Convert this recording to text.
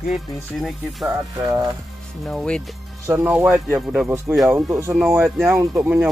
Di sini kita ada Snow White. Snow White ya Bunda Bosku ya. Untuk Snow White-nya untuk